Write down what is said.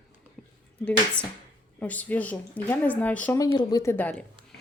Дивіться, ось в'яжу. Я не знаю, що мені робити далі.